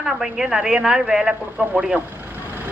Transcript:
நம்ம இங்க நிறைய நாள் வேலை கொடுக்க முடியும்.